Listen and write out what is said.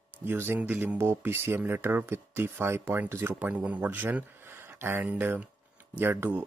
using the LimboPC emulator with the 5.0.1 version, and yeah, do